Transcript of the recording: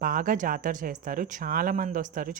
బాగా జాతర చేస్తారు. చాలా మంది వస్తారు.